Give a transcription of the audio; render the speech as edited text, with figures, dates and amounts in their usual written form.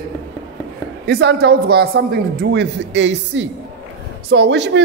Isantaudzwa something to do with AC. So which means